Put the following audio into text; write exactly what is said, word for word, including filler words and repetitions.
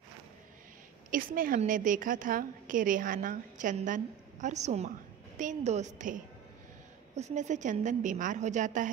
इसमें हमने देखा था कि रेहाना, चंदन और सुमा तीन दोस्त थे। उसमें से चंदन बीमार हो जाता है।